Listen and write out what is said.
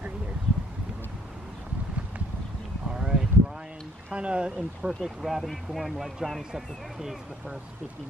Right here. All right, Ryan, kind of in perfect rabbiting form, let Johnny set the pace the first 50